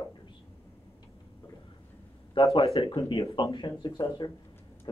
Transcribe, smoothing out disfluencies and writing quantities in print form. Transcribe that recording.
Okay. That's why I said it couldn't be a function successor, because